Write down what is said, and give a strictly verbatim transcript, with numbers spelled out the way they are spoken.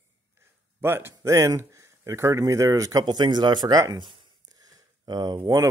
But then it occurred to me there's a couple things that I've forgotten. Uh, one of